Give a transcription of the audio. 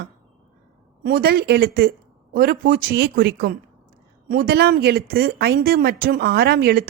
முதல் எழுத்து ஒரு பூச்சியை குறிக்கும். முதலாம் எழுத்து 5 மற்றும் 6ஆம் எழுத்து.